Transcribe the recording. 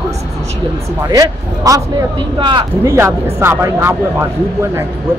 အစီအစဉ်ရှိတယ်လို့ဆိုပါတယ်။ အာဆင်နယ်အသင်းကဒီနေ့ရာသီအစပိုင်း5ပွဲမှာ4ပွဲနိုင်1ပွဲ